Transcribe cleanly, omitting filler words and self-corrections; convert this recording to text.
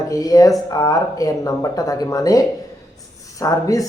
থাকে, SRN নাম্বারটা থাকে, মানে সার্ভিস।